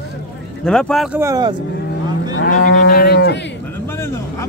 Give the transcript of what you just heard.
Nima farqi bor hozir?